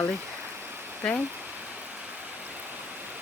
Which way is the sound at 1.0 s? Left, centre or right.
Centre.